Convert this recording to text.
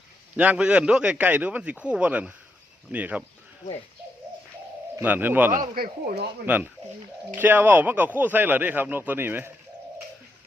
ย่างไปเอื้อนดูใกล้ๆดูมันสิคู่บ่นั่น นี่ครับ เว้ย นั่นเห็นบ่นั่น มันเคยคู่เนาะ นั่น แค่เว้ามันก็คู่ใส่ละเด้ครับ นกตัวนี้ไหม